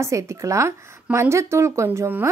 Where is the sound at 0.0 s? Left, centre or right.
Right.